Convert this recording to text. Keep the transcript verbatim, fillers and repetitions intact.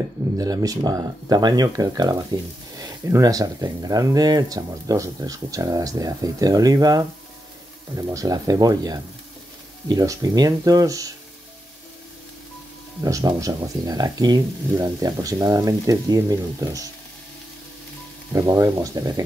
De la misma tamaño que el calabacín. En una sartén grande echamos dos o tres cucharadas de aceite de oliva, ponemos la cebolla y los pimientos. Los vamos a cocinar aquí durante aproximadamente diez minutos. Removemos de vez en